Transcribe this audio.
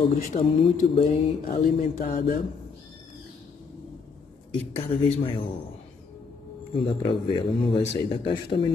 Está muito bem alimentada e cada vez maior. Não dá pra ver, ela não vai sair da caixa também.